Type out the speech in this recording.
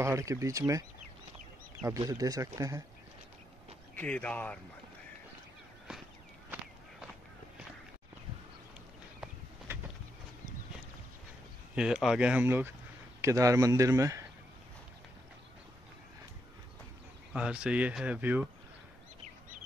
पहाड़ के बीच में आप जैसे देख सकते हैं केदार मंदिर। ये आ गए हम लोग केदार मंदिर में। बाहर से ये है व्यू।